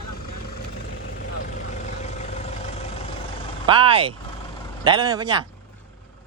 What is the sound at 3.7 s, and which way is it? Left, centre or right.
Speech, centre.